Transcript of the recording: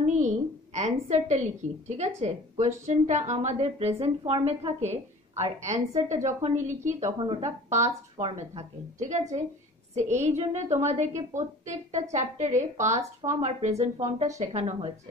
আমি অ্যান্সারটা লিখি, ঠিক আছে? কোয়েশ্চেনটা আমাদের প্রেজেন্ট ফর্মে থাকে, আর অ্যান্সারটা যখনই লিখি তখন ওটা পাস্ট ফর্মে থাকে, ঠিক আছে? এই জন্য তোমাদেরকে প্রত্যেকটা চ্যাপ্টারে পাস্ট ফর্ম আর প্রেজেন্ট ফর্মটা শেখানো হয়েছে।